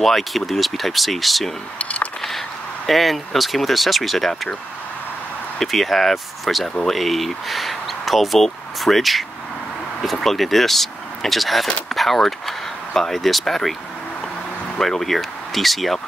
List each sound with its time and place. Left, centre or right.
0.0 s speech: centre
1.8 s speech: left
2.9 s speech: centre
5.6 s speech: centre
10.2 s speech: centre
14.8 s speech: centre